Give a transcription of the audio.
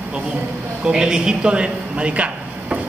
Común, con el hijito de Maricarmen.